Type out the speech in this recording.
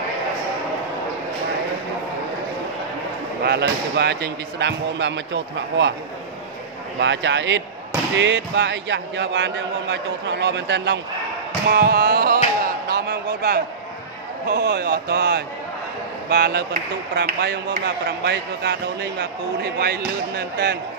បាទឥឡូវសេវាចេញពីស្ដាំបងប្អូនបាទមកចូលថ្នាក់ហោះបាទចាអ៊ីតអ៊ីតបាទអាយ៉ាយកបានទេបងប្អូនបាទចូលថ្នាក់ល្អមែនតើឡងមកហើយបាទដល់មកបងប្អូនបាទអូយអស់ទៅហើយបាទឥឡូវបន្ទុក8បងប្អូនបាទ8ធ្វើការដូរនេះបាទគូនេះវាយលឿនមែនតើ។